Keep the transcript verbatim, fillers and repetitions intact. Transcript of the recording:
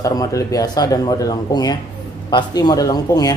Model biasa dan model lengkung ya. Pasti model lengkung ya.